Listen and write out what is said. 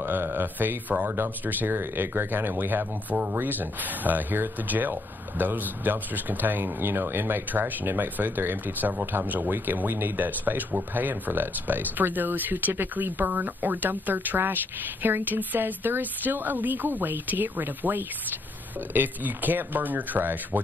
A fee for our dumpsters here at Gregg County, and we have them for a reason here at the jail. Those dumpsters contain, inmate trash and inmate food. They're emptied several times a week, and we need that space. We're paying for that space. For those who typically burn or dump their trash, Harrington says there is still a legal way to get rid of waste. If you can't burn your trash, what